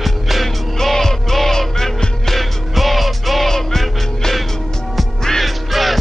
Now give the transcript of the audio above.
Nigga, North Memphis nigga, North Memphis nigga. Rich.